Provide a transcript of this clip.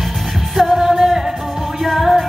定めと。